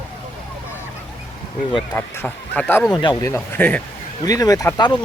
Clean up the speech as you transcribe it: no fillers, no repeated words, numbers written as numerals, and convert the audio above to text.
왜 다 따로 노냐 우리는? 왜? 우리는 왜 다 따로?